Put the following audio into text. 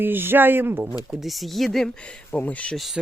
Виїжджаємо, бо ми кудись їдемо, бо ми щось.